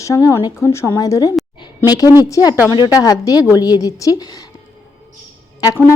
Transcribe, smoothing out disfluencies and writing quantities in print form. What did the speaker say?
সঙ্গে অনেকক্ষণ সময় ধরে মেখে নিচ্ছি আর টমেটোটা হাত দিয়ে গলিয়ে দিচ্ছি। এখন।